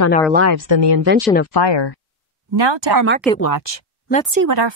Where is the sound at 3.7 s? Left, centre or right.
Left.